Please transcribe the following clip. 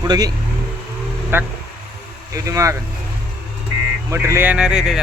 पुढं घे, टाक. येऊ दे माग. मटेरियल येणार आहे त्याच्यात.